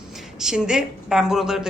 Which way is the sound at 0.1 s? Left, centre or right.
Centre.